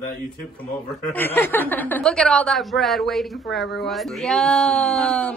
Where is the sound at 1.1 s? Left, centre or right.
Centre.